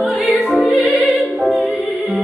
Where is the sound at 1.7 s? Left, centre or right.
Left.